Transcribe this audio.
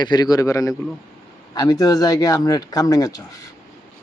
ফেরি করে বেড়ান এগুলো? আমি তো জায়গায় আপনার কামরাঙ্গীরচর।